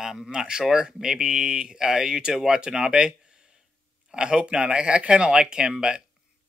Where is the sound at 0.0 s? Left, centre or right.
Centre.